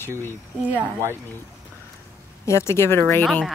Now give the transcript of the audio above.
Chewy white meat. You have to give it a rating.